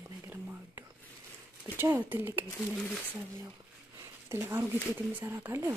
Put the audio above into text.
ነገር የማይወዱ ብቻ ያው ትልቅ ቤት እንደኔ ቤተሰብ ያው አሮጊት ቤት የሚሰራ ካለ።